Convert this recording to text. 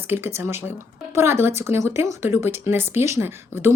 Наскільки це можливо. Я б порадила цю книгу тим, хто любить неспішне, вдумливе.